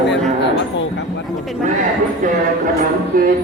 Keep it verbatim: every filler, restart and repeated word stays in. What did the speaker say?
วัดโพครับวัด น่าจะเป็นวัด แม่ที่เจอขนมจีน